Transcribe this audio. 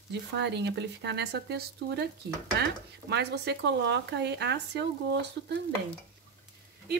De farinha, pra ele ficar nessa textura aqui, tá? Mas você coloca aí a seu gosto também. E